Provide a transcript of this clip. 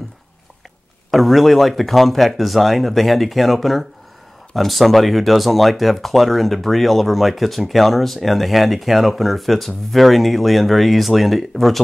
I really like the compact design of the Handee Can Opener. I'm somebody who doesn't like to have clutter and debris all over my kitchen counters, and the Handee Can Opener fits very neatly and very easily into virtually